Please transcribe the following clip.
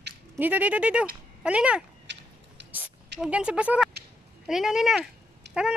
Dito, dito, dito. Alina. Psst, huwag dyan sa basura. Alina, Alina. Tara na.